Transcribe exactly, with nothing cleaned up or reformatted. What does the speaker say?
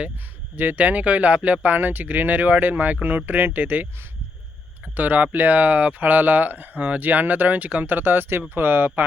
जे त्याने काय होईल, आपल्या पानांची ग्रीनरी वाढेल, मायक्रोन्युट्रिएंट येते. तर आपल्या फळाला जी अन्नद्रव्यांची कमतरता असते फ.